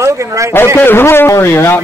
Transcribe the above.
Okay, who are Warrior out?